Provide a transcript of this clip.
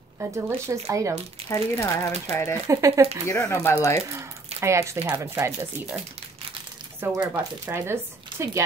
A delicious item. How do you know I haven't tried it? You don't know my life. I actually haven't tried this either. So we're about to try this together.